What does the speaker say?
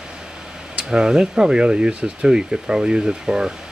There's probably other uses too. You could probably use it for